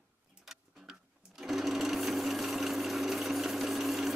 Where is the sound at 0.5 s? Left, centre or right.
Centre.